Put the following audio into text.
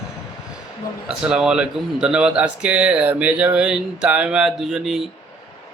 আসসালামু আলাইকুম, ধন্যবাদ। আজকে মেহজাবিন, তামিমা দুজনই।